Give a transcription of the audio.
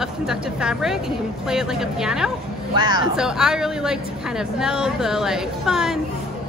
Of conductive fabric, and you can play it like a piano. Wow. And so I really like to kind of meld the like fun,